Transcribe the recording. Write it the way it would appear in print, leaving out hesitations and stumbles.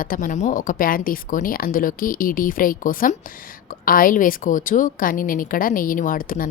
తర్వాత మనము ఒక ప్యాన్ తీసుకొని అందులోకి ఈ డీప్ ఫ్రై కోసం ఆయిల్ వేసుకోవచ్చు, కానీ నేను ఇక్కడ నెయ్యిని వాడుతున్నాను.